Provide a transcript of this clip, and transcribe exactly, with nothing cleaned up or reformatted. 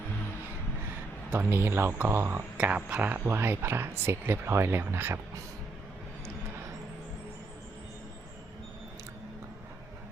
ตอนนี้เราก็กราบพระไหว้พระเสร็จเรียบร้อยแล้วนะครับ